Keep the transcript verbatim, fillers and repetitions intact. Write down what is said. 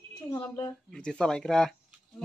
Ruti chalaigra.